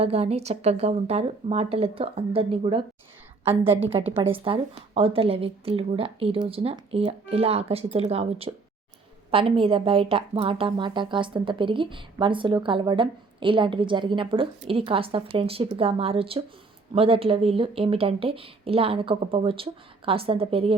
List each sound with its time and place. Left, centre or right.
0.0 s a woman's voice: right
3.9 s a woman's voice: right